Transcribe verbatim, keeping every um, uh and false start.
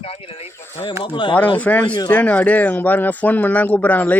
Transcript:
பாருங்க ஃப்ரெண்ட்ஸ், தேன் அப்படியே அங்கே பாருங்க, ஃபோன் பண்ணால் கூப்பிட்றாங்க. லைவ்.